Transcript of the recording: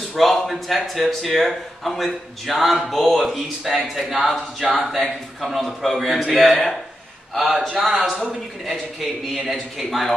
Is Rothman Tech Tips here. I'm with John Bull of Eastbank Technologies. John, thank you for coming on the program today. John, I was hoping you can educate me and educate my